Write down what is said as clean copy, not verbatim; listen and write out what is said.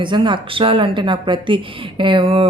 నిజంగా అక్షరాలు అంటే నాకు ప్రతి.